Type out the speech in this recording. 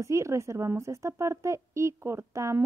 Así reservamos esta parte y cortamos.